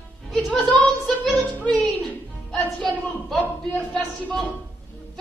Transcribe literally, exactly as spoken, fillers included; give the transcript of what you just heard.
It was on the village green at the annual Bock Beer Festival.